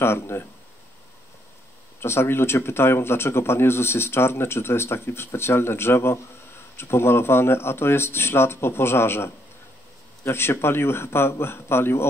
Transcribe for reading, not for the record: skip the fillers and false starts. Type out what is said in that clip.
Czarny. Czasami ludzie pytają, dlaczego Pan Jezus jest czarny, czy to jest takie specjalne drzewo, czy pomalowane, a to jest ślad po pożarze. Jak się palił.